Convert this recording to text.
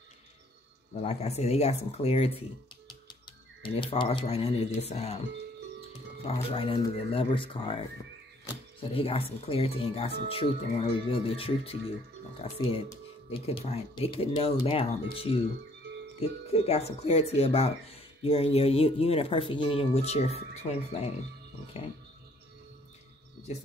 But like I said, they got some clarity. And it falls right under this, falls right under the Lover's card. So they got some clarity and got some truth and want to reveal their truth to you. Like I said, they could know now that you could got some clarity about you're in a perfect union with your twin flame. Okay. Just